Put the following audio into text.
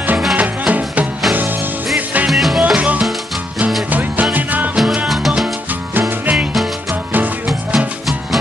De casa. Triste me pongo, estoy tan enamorado de mi negra preciosa.